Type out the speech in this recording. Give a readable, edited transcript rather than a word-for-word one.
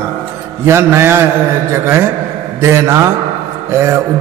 या नया जगह देना।